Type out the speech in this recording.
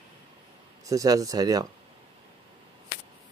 剩下是材料。